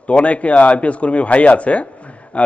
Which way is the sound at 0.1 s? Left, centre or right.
Left.